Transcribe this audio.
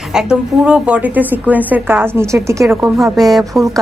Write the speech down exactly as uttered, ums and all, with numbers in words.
একদম পুরো বডিতে সিকোয়েন্সের কাজ, নিচের দিকে এরকম ভাবে ফুল।